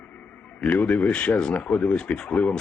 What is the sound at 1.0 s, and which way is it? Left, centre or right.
Speech, left.